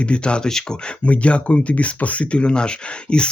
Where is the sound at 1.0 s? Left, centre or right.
Left.